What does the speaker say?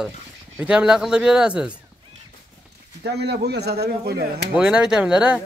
Vitaminlar qilib berasiz. Vitaminlar bo'lgan Sadarbek qo'ylar. Bo'lgan vitaminlar, a?